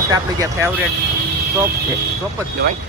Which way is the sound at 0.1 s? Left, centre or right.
Centre.